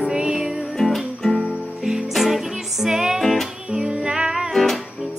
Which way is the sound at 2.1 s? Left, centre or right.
Centre.